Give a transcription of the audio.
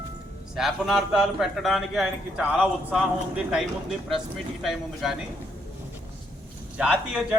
శాపనార్థాలు పెట్టడానికి ఆయనకి చాలా ఉత్సాహం ఉంది, టైం ఉంది, ప్రెస్ మీట్కి టైం ఉంది. కానీ జాతీయ జెండా.